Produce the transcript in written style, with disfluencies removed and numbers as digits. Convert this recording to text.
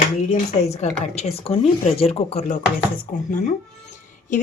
Medium సైజుగా cut చేసుకొని pressure కుక్కర్లోకి వేసేసుకుంటున్నాను. ఇవి.